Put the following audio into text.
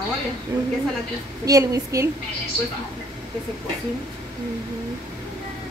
Porque esa la que... Y el whisky. Pues, que se cocina.